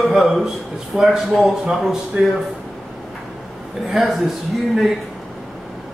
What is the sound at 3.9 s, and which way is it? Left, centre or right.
Speech, centre.